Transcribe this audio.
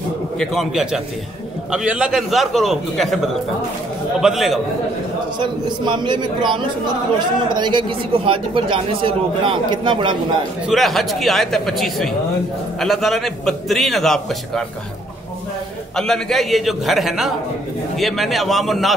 कि कौम क्या चाहती है। अभी अल्लाह का इंतज़ार करो कि कैसे बदलता है, वो बदलेगा। सर, इस मामले में कुरान और सुन्नत की रोशनी में बताइएगा, किसी को हज पर जाने से रोकना कितना बड़ा गुनाह है? सूरह हज की आयत है 25वीं। अल्लाह ताला ने बदतरीन अज़ाब का शिकार कहा है। अल्लाह ने कहा ये जो घर है ना, ये मैंने अवाम।